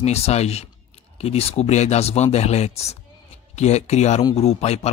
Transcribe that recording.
Mensagem que descobri aí das Vanderletes, que criaram um grupo aí para